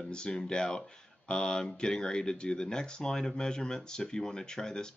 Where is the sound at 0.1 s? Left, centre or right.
Left.